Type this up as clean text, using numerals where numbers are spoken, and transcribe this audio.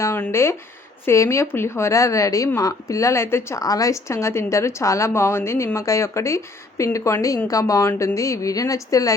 ఉండే సేమియా పులిహోర రెడీ. మా పిల్లలు అయితే చాలా ఇష్టంగా తింటారు, చాలా బాగుంది. నిమ్మకాయ ఒకటి పిండుకోండి, ఇంకా బాగుంటుంది. ఈ వీడియో నచ్చితే లైక్.